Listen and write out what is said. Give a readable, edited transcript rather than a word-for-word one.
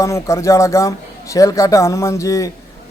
કરજાળા ગામ, શેલકાંઠા હનુમાનજી.